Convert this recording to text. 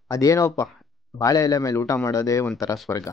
ಅದೇನೋಪ್ಪ, ಬಾಳೆ ಎಲೆ ಮೇಲೆ ಊಟ ಮಾಡೋದೇ ಒಂಥರ ಸ್ವರ್ಗ.